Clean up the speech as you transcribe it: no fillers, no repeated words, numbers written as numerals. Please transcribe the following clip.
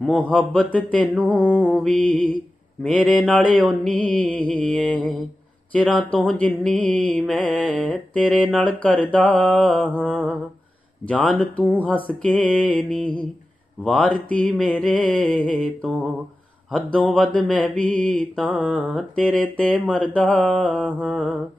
محبت تینوں وی میرے نال اونی اے، چراں توں جنی میں تیرے نال کردا ہاں۔ جان توں ہس کے نی وارتی میرے توں، حدوں ودھ میں وی تاں تیرے تے مردا ہاں۔